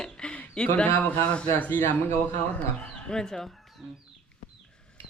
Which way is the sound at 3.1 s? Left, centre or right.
Centre.